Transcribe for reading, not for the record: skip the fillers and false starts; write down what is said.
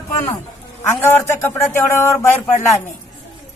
पण अंगावरचा कपडा तेवढ्यावर बाहेर पडला आम्ही.